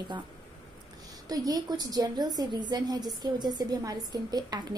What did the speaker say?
तो ये कुछ जनरल से रीजन है जिसकी वजह से भी हमारे स्किन पे एक्ने।